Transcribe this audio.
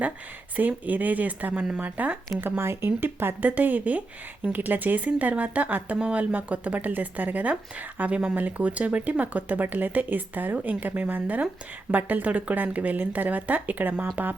Same ఇదే చేస్తామన్నమాట. ఇంకా మా ఇంటి పద్ధతే ఇది. ఇంక ఇట్లా చేసిన తర్వాత అత్తమ్మ వాళ్ళు మాకు కొత్త బట్టలు తెస్తారు కదా, అవి మమ్మల్ని కూర్చోబెట్టి మాకు కొత్త బట్టలు అయితే ఇస్తారు. ఇంకా మేమందరం బట్టలు తొడుక్కోవడానికి వెళ్ళిన తర్వాత ఇక్కడ మా పాప.